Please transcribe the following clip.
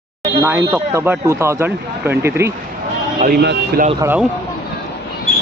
9 अक्टूबर 2023। अभी मैं फ़िलहाल खड़ा हूँ।